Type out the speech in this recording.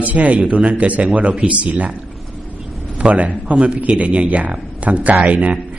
แช่อยู่ตรงนั้นก็แสดงว่าเราผิดศีลละ เพราะอะไรเพราะมันเป็นกิเลสอย่างหยาบทางกายนะ